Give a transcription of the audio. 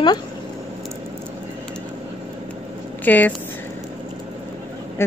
Que es el